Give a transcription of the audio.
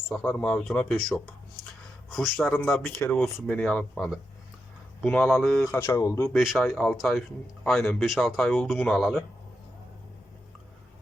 Susaklar Mavi Tuna Pet Shop. Kuşlarında bir kere olsun beni yanıltmadı. Bunu alalı kaç ay oldu? 5 ay, 6 ay, aynen 5-6 ay oldu bunu alalı.